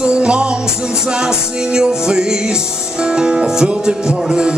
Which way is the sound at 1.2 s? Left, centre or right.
Centre.